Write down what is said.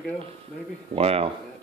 Ago, maybe. Wow.